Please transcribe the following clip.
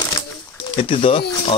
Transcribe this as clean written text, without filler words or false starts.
Etu to.